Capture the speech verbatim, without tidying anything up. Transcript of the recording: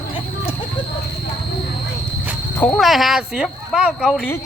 ถุงละห้าสิบบ้าวเกาหลี